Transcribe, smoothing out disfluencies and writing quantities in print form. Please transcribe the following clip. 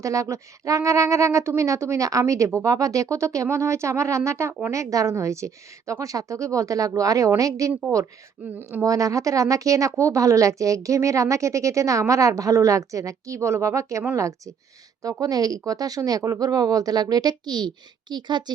লাগলো, রাঙা রাঙা রাঙা, তুমি না তুমি না, আমি দেবো। বাবা দেখো তো কেমন হয়েছে আমার রান্নাটা, অনেক দারুণ হয়েছে। তখন সাত্যকি বলতে লাগলো, আরে অনেক দিন পর ময়নার হাতে রান্না খেয়ে না খুব ভালো লাগছে, একঘেয়েমি রান্না খেতে খেতে না আমার আর ভালো লাগছে না, কি বলো বাবা কেমন লাগছে? তখন এই কথা শুনে একলব্যর বাবা বলতে লাগলো, এটা কি কি খাচ্ছিস?